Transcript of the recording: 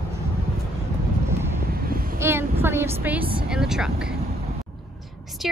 And plenty of space in the truck.